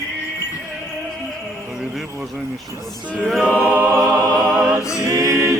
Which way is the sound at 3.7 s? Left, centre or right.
Right.